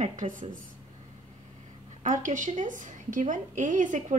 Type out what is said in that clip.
Matrices. Our question is given A is equal